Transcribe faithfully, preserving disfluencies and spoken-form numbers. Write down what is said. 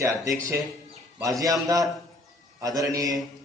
अध्यक्ष, माजी आमदार आदरणीय.